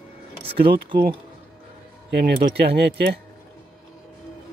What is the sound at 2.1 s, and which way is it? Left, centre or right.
Speech, right.